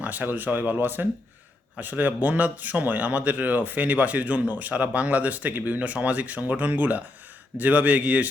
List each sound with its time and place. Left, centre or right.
0.0 s speech: right